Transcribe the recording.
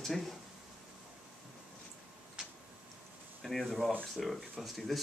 Any other arcs that are at capacity this